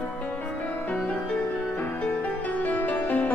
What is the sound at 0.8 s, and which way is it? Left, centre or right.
Music, left.